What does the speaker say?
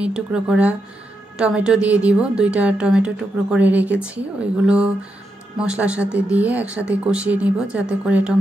টুকরো করা টমেটো দিয়ে দিব। দুইটা টমেটো টুকরো করে রেখেছি, ওইগুলো মশলার সাথে দিয়ে একসাথে কষিয়ে নিব, যাতে করে।